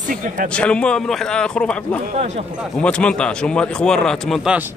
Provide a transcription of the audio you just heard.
شحال هما من واحد خروف عبد الله؟ هما 18، هما الاخوان راه 18.